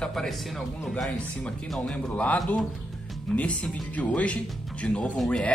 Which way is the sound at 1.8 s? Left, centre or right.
Left.